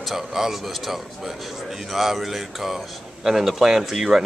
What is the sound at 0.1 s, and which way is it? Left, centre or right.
A man's voice, centre.